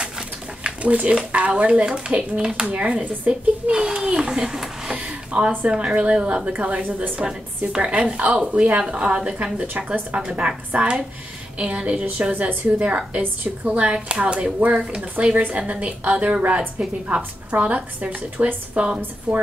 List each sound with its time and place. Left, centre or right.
0.7 s a child's voice: right
4.9 s a sound: right
5.7 s a child's voice: centre